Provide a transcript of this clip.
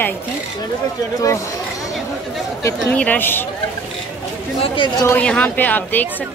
आई थी तो इतनी रश। तो यहाँ पे आप देख सकते।